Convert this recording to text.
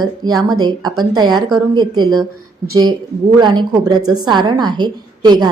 यामध्ये आपण तयार करून घेतलेलं जे गूळ आणि खोबऱ्याचं सारण आहे ते.